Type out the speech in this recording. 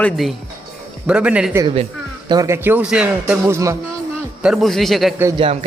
દઈ, બરોબર ને રીતે બેન? તમારે કઈ કેવું છે તરબૂચમાં? તરબૂચ વિશે કંઈક કહી જામ.